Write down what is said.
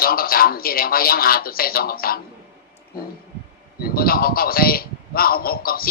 2กับ3เจ๊แดงพยายามหาตัวใส่2กับ3 ค่ะ บ่ต้องเอาเก้าใส่ว่าเอา6กับ